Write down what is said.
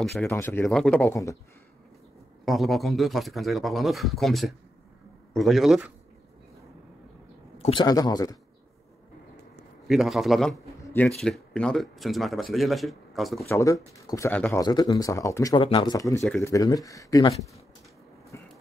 Müştəriyə danışıq yeri var. Burada balkondur. Bağlı balkondur, plastik pəncərə ilə bağlanıb, kombisi burada yığılıb. Kupça əldə hazırdır. Bir daha xatırladıram, yeni tikili binadır. 3-cü mərtəbəsində yerləşir. Qazlı kupçalıdır. Kupça əldə hazırdır. Ümumi sahə 60 kvadrat, nəqdi satılır, neçəyə kredit verilmir. Qiymət.